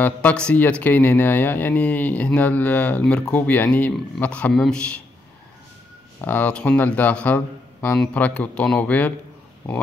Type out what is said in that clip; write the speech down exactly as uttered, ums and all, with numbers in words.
الطاكسيات كاين هنايا، يعني هنا المركوب يعني ما تخممش. آه، دخلنا لداخل غنبراكيو الطوموبيل.